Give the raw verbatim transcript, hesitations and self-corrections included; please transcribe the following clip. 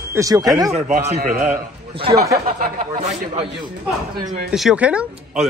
I Is she okay now? didn't start boxing for that. Is she okay? We're talking about you. Is she okay now? Oh,